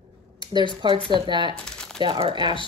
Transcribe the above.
There's parts of that that are ash.